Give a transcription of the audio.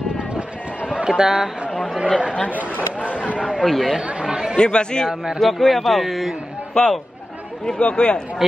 Kita mau lanjut. Hah? Oh iya. Ini pasti aku ya, Pau. Pau. Ini aku ya.